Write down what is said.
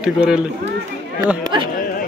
ठिक गरेर।